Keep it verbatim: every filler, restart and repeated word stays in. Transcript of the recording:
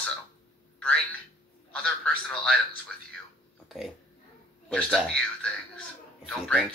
Also, bring other personal items with you. Okay. What is that? Just a few things. Don't A few bring things.